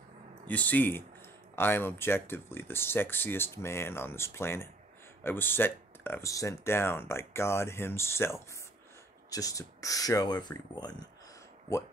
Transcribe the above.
You see, I am objectively the sexiest man on this planet. I was sent down by God himself just to show everyone what